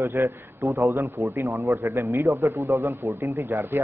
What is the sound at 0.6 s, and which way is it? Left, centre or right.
A man's voice, right.